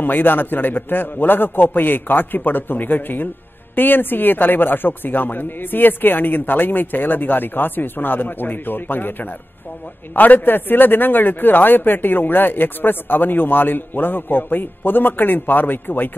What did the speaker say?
மைதானத்தில் நடைபெற்ற உலகக்கோப்பையை காட்சிப்படுத்தும் நிகழ்ச்சியில் TNCA தலைவர் அசோக் சிகாமணி, CSK அணியின் தலைமை செயலதிகாரி காசி விஸ்வநாதன் உள்ளிட்டோர் பங்கேற்றனர். அடுத்த சில தினங்களுக்கு ராயப்பேட்டையில் உள்ள எக்ஸ்பிரஸ் அவென்யூ மாலில் உலகக்கோப்பை பொதுமக்களின் பார்வைக்கு வைக்க.